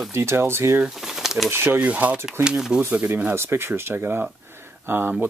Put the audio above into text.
Details here. It'll show you how to clean your boots. Look, it even has pictures. Check it out. What